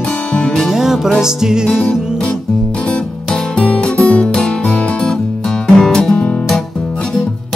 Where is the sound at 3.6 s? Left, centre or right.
Left.